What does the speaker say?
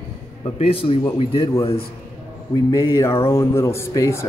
But basically what we did was we made our own little spacer.